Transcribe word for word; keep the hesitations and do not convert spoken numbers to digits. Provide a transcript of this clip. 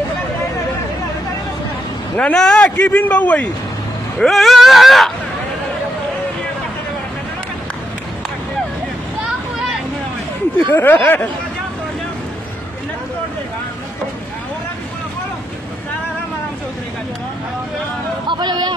ना ना की बिन बहु वही।